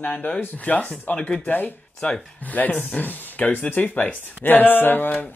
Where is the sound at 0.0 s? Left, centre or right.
Left.